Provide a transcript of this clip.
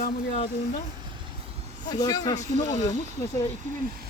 Yağmur yağdığında sular taşkını oluyormuş. Mesela 2000.